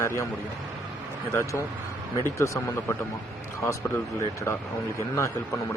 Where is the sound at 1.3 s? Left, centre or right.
Left.